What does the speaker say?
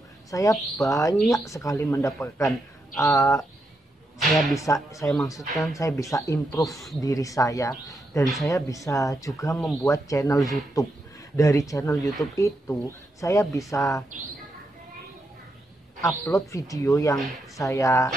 Saya banyak sekali mendapatkan, saya maksudkan saya bisa improve diri saya, dan saya bisa juga membuat channel YouTube. Dari channel YouTube itu saya bisa upload video yang saya